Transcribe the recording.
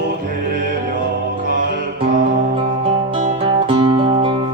데려갈까?